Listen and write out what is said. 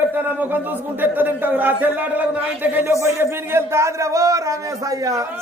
నా ముఖం చూసుకుంటే ఎట్ట తింటావు రా? తెల్లాటలకు నా ఇంటికి వెళ్ళి ఒక పీనికి వెళ్తాదిరా ఓ రామేశయ్యా.